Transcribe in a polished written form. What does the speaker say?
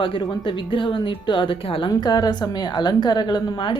ಆಗಿರುವಂಥ ವಿಗ್ರಹವನ್ನಿಟ್ಟು ಅದಕ್ಕೆ ಅಲಂಕಾರಗಳನ್ನು ಮಾಡಿ.